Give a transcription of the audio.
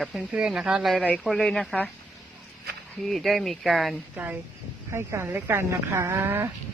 กับเพื่อนๆนะคะ หลายๆคนเลยนะคะ ที่ได้มีการใจให้กันและกันนะคะ